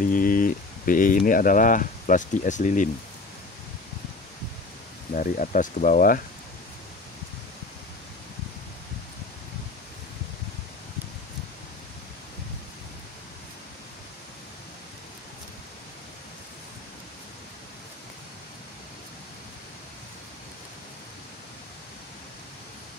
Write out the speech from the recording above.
Di PE ini adalah plastik es lilin. Dari atas ke bawah.